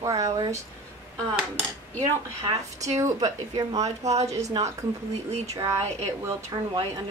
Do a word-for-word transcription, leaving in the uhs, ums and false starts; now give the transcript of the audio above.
Four hours. Um, you don't have to, but if your Mod Podge is not completely dry, it will turn white under